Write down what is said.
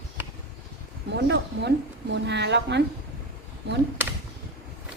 หมุนลูกหมุน หมุนหาล็อกมัน หมุน